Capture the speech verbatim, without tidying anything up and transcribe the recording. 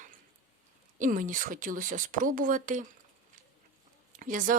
І мені схотілося спробувати. В'язала.